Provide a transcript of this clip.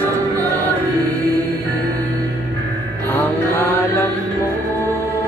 Ang ngalan mo.